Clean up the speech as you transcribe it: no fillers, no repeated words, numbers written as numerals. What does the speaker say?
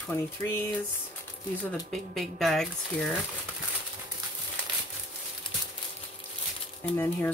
23s. These are the big, big bags here. And then here's